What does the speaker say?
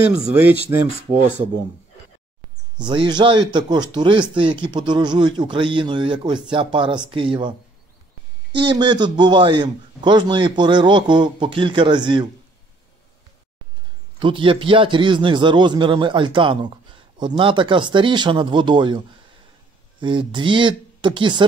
Звичним способом. Заїжджають також туристи, які подорожують Україною, як ось ця пара з Києва. І ми тут буваємо кожної пори року по кілька разів. Тут є 5 різних за розмірами альтанок. Одна така старіша над водою, дві такі.